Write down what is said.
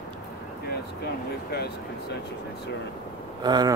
Yeah, it's gone way past consensual concern. I know.